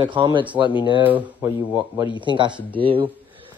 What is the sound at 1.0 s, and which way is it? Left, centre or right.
Speech, centre.